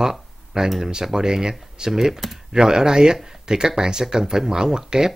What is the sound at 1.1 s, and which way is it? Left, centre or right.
Speech, right.